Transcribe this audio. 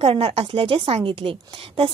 करणार असल्याचे सांगितले.